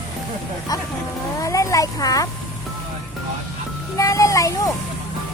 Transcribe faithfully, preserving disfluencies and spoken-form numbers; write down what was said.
อ่าฮะเล่นอะไรครับ พี่น่าเล่นอะไรลูก